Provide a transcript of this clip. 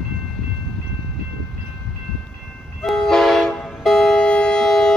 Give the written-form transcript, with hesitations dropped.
(no speech)